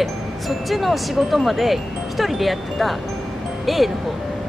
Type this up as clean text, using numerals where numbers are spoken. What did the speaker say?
そっちの仕事まで一人でやってた A の方。